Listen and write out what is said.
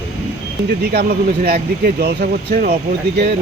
তিনটে দিক আপনারা তুলেছেন, একদিকে জলসা করছেন, অপরদিকে।